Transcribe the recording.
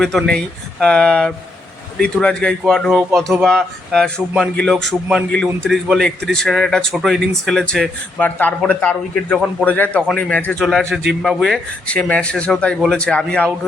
তো নেই। ঋতুরাজ গাইকোয়াড হোক অথবা শুভমান গিল হোক, শুভমান গিল 29 বলে 31 রানের একটা ছোটো ইনিংস খেলেছে, বাট তারপরে তার উইকেট যখন পড়ে যায় তখনই ম্যাচে চলে আসে জিম্বাবুয়ে। সে ম্যাচ শেষেও তাই বলেছে, আমি আউট।